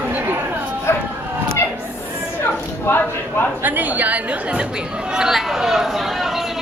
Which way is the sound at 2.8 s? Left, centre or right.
Left.